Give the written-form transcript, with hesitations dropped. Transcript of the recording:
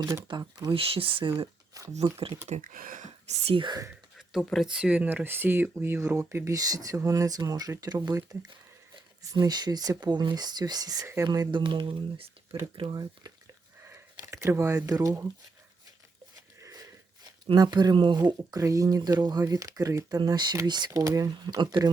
Буде так. Вищі сили викрити всіх, хто працює на Росію у Європі. Більше цього не зможуть робити. Знищуються повністю всі схеми і домовленості. Перекриваю, перекриваю. Відкриваю дорогу. На перемогу Україні дорога відкрита. Наші військові отримають.